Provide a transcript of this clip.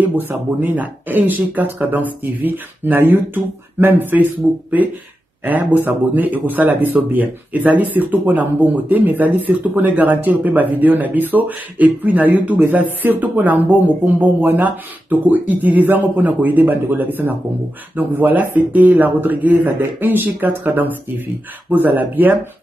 Bosabonner na NG4 Cadence TV na YouTube, même Facebook mpe, bosabonner, ekosala biso bien. Ezali surtout mpona mbongo te, mais ezali surtout mpona garantir mpe bavideo na biso. Et puis na YouTube eza surtout mpona mbongo, mpo mbongo wana tokoutiliser yango mpona koaider bandeko na biso na Congo. Donc voilà, c'était la Rodriguez de NG4 Cadence TV. Bozala bien.